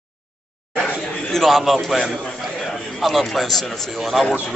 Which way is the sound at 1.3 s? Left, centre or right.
Centre.